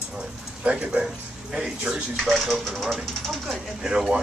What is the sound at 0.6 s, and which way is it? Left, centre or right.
Speech, right.